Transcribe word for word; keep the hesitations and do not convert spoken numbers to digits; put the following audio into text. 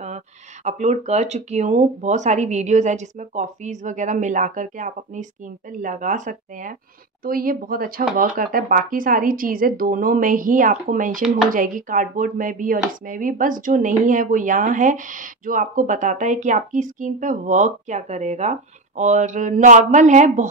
Upload कर चुकी हूँ। बहुत सारी वीडियोज़ हैं जिसमें कॉफ़ीज़ वगैरह मिला करके आप अपनी स्किन पर लगा सकते हैं, तो ये बहुत अच्छा वर्क करता है। बाकी सारी चीज़ें दोनों में ही आपको मेंशन हो जाएगी, कार्डबोर्ड में भी और इसमें भी। बस जो नहीं है वो यहाँ है, जो आपको बताता है कि आपकी स्किन पे वर्क क्या करेगा। और नॉर्मल है, बहुत।